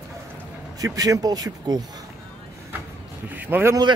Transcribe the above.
Super simpel, super cool. Maar we zijn onderweg.